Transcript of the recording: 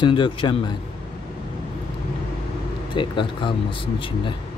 Dökeceğim ben. Tekrar kalmasın içinde.